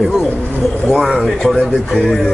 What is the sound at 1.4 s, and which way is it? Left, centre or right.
Speech, centre.